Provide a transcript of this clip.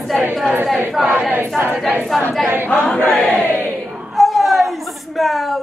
Wednesday, Thursday, Friday, Saturday, Sunday, hungry! I smell.